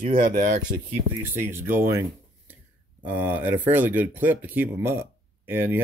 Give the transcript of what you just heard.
You had to actually keep these things going at a fairly good clip to keep them up. And you